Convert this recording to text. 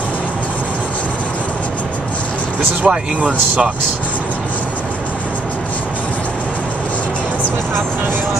This is why England sucks. This would happen on your